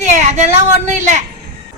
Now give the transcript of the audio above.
அதெல்லாம் ஒண்ணும் இல்ல.